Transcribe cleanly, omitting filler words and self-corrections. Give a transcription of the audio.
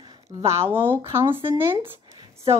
Vowel consonant. So